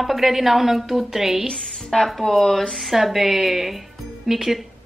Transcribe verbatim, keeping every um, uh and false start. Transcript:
Pag-ready na ako ng two trays. Tapos, sabi, mix it.